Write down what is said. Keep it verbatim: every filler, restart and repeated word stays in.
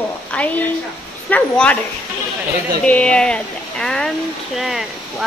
I smell water. There at the entrance.